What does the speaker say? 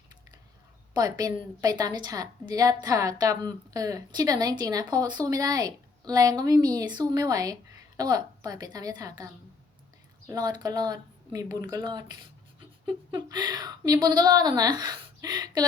ปล่อยเป็นไปตามยถากรรม เออ คิดแบบนั้นจริงๆนะเพราะสู้ไม่ได้ แรงก็ไม่มีสู้ไม่ไหว แล้วก็ปล่อยไปตามยถากรรม รอดก็รอด มีบุญก็รอด มีบุญก็รอดอะนะ ก็